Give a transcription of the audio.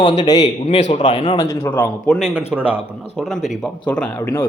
வந்து டேய் உண்மையை சொல்கிறா, என்ன நடந்துச்சுன்னு சொல்கிறா, அவங்க பொண்ணு எங்கன்னு சொல்லுடா அப்படின்னா சொல்கிறேன் பெரியப்பா சொல்கிறேன் அப்படின்னு.